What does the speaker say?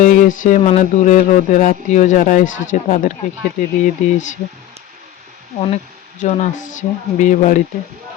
হয়ে গেছে, মানে দূরের ওদের আত্মীয় যারা এসেছে তাদেরকে খেতে দিয়ে দিয়েছে। অনেকজন আসছে বিয়ে বাড়িতে।